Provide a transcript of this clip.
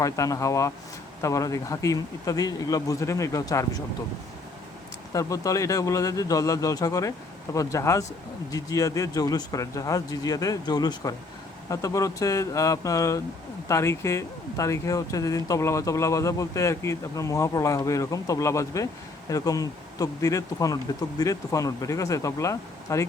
শয়তান, হাওয়া, তারপর হচ্ছে হাকিম ইত্যাদি, এগুলো বুঝে নেবেন, এগুলো হচ্ছে আরবি শব্দ। তারপর তাহলে এটা বলা যায় যে জলদার জলসা করে। তারপর জাহাজ জিজিয়া দিয়ে জৌলুস করে, জাহাজ জিজিয়াতে জৌলুস করে। আর তারপর হচ্ছে আপনার তারিখে তারিখে হচ্ছে যেদিন তবলা তবলা বাজা বলতে আর কি আপনার মহাপ্রলয় হবে, এরকম তবলা বাজবে, এরকম তকদিরে তুফান উঠবে, তকদিরে তুফান উঠবে, ঠিক আছে। তবলা তারিখ।